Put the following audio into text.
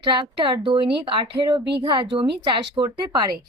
Tractor দৈনিক 18 বিঘা জমি চাষ করতে পারে।